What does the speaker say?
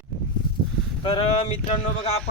तर मित्रांनो बघा, आपण.